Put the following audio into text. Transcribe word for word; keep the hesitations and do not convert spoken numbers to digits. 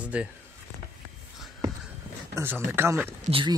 Zamykamy drzwi.